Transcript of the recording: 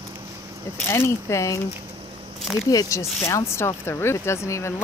If anything, maybe it just bounced off the roof. It doesn't even